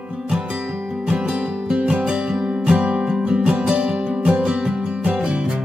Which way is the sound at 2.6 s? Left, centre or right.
Right.